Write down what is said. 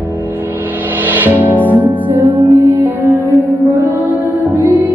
So tell me, are you gonna be?